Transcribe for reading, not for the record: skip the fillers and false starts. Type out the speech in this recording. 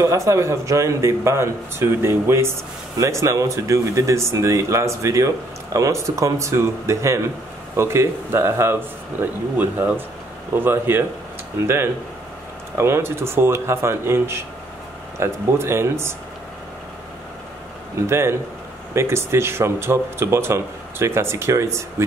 So after we have joined the band to the waist, next thing I want to do, we did this in the last video, I want to come to the hem, okay, that I have, that you would have over here, and then I want you to fold half an inch at both ends, and then make a stitch from top to bottom so you can secure it with.